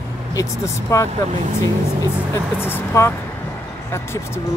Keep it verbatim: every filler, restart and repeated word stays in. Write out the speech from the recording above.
It's the spark that maintains, it's, it's a spark that keeps the